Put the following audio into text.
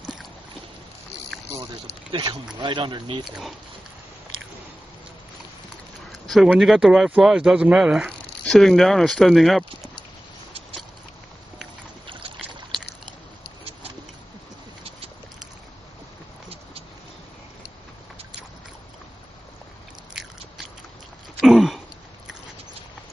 Oh, there's a big one right underneath him. So when you got the right fly, it doesn't matter. Sitting down or standing up.